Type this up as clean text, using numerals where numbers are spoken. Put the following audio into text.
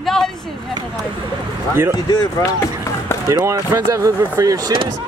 No, this is hella hard. You don't you do it, bro. You don't want a frontside flip for your shoes?